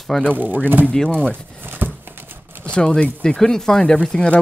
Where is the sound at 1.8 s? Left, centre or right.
Right.